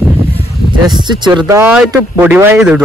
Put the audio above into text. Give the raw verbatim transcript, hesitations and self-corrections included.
Just ചെറുതായിട്ട് പൊടിമായ ചെയ്തിട്ടു.